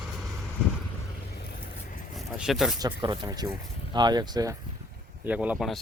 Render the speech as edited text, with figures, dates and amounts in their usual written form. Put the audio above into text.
આ ખેતર ચેક કરો તમે કેવું. હા, એક છે, એક ઓલા પણ.